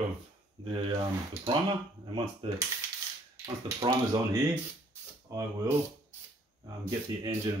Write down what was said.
Of the primer, and once the primer's on here, I will get the engine.